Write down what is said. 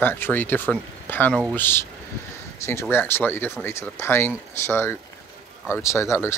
Factory, different panels seem to react slightly differently to the paint, so I would say that looks